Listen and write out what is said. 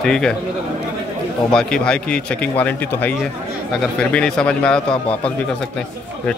ठीक है। तो बाकी भाई की चेकिंग वारंटी तो है ही है, अगर फिर भी नहीं समझ में आ रहा तो आप वापस भी कर सकते हैं। ये।